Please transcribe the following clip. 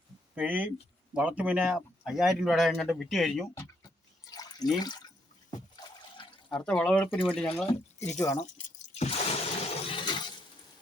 ഈ വളർത്തുമീനെ 5000 രൂപയുടെ എങ്ങോട്ട് വിറ്റ് കഴിഞ്ഞു. ഇനിയും അടുത്ത വിളവെടുപ്പിന് വേണ്ടി ഞങ്ങൾ ഇരിക്കുകയാണ്.